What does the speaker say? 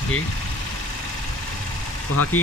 Aquí. Pues aquí.